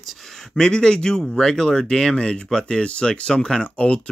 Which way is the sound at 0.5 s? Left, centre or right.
Centre.